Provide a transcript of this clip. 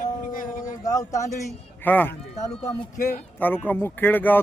गाव तांदळी. तालुका मुखेड. तालुका मुखेड, गाव.